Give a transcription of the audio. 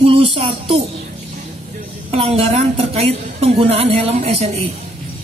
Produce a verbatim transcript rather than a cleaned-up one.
Puluh satu pelanggaran terkait penggunaan helm S N I.